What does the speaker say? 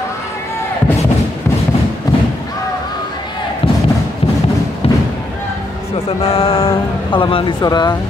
Suasana halaman Istora.